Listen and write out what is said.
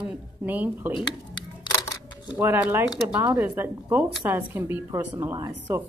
Nameplate. What I liked about it is that both sides can be personalized. So if